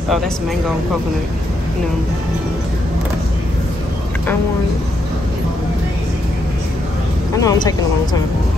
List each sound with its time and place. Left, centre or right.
7.4 s speech: centre